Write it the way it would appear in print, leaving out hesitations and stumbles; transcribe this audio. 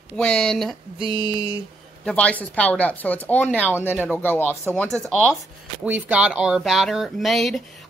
when the device is powered up. So it's on now and then it'll go off. So once it's off, we've got our batter made.